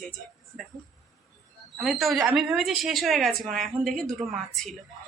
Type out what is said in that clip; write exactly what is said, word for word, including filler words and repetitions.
এই যে দেখো, আমি তো আমি ভেবেছি শেষ হয়ে গেছে মনে হয়, এখন দেখি দুটো মাছ ছিল।